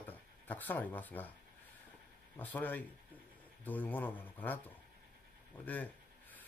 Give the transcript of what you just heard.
たくさんありますが、それはどういうものなのかなと。で、